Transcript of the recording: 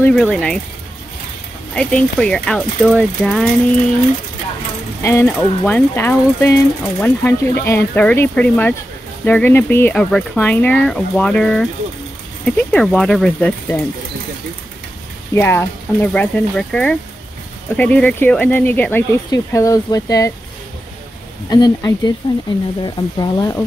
Really, really nice. I think for your outdoor dining. And 1,130 pretty much. They're going to be a recliner, water. I think they're water resistant. Yeah, on the resin wicker. Okay, these are cute. And then you get like these two pillows with it. And then I did find another umbrella.